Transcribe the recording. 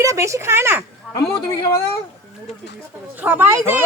বেশি খায় না। আম্মু, তুমি কি খাবা? সবাই যে।